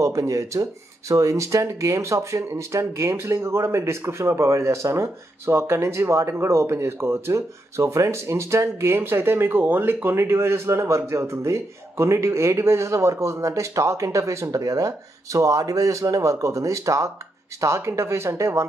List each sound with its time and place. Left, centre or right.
0.0 s speech: right